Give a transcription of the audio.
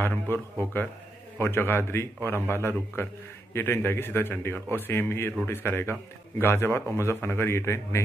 सहारनपुर होकर और जगाधरी और अम्बाला रुककर ये ट्रेन जाएगी सीधा चंडीगढ़ और सेम ही रूट इसका रहेगा। गाजियाबाद और मुजफ्फरनगर ये ट्रेन नहीं।